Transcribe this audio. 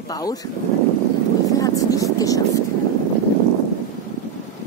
Gebaut. Teufel hat es nicht geschafft.